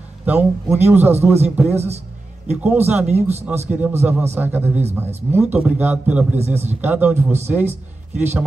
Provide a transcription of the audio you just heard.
Então, unimos as duas empresas e com os amigos nós queremos avançar cada vez mais. Muito obrigado pela presença de cada um de vocês. Queria chamar